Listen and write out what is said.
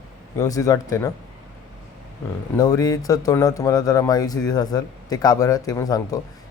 व्यवस्थित वाटते ना? नवरीचं तोंडावर तुम्हाला जरा मायूसी दिसत असेल, ते का बरं ते पण सांगतो.